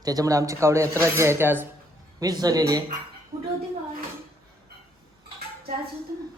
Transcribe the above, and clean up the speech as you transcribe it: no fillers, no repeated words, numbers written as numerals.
त्याच्यामुळे आमची कावड यात्रा जी आहे ते आज मिस झालेली आहे. कुठं होती बाबा? चार्ज होतो ना.